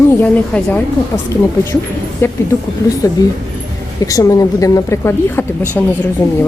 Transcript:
Ні, я не хазяйка, паски не печу. Я піду куплю собі, якщо ми не будемо, наприклад, їхати, бо ще не зрозуміло.